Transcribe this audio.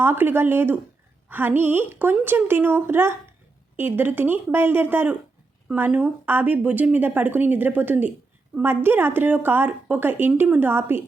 ఆకలిగా లేదు. హనీ కొంచెం తిను రా. ఇద్దరు తిని బయలుదేరతారు. మను అభి భుజం మీద పడుకుని నిద్రపోతుంది. మధ్యరాత్రిలో కార్ ఒక ఇంటి ముందు ఆపి.